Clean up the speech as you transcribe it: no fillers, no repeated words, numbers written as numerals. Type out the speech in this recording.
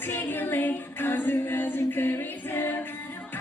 tingling 어두워진 fairy tale.